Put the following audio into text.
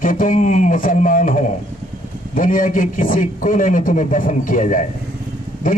कि तुम मुसलमान हो, दुनिया के किसी कोने में तुम्हें दफन किया जाए।